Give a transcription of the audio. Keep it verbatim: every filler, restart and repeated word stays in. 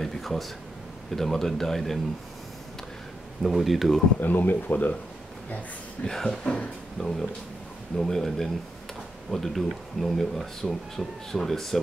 Because if the mother die, then nobody to, uh, no milk for the Yes. Yeah, no milk, no milk, and then what to do? No milk. Uh, so so so there's seven.